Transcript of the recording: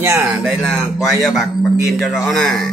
Nha, đây là quay cho bác nhìn cho rõ này.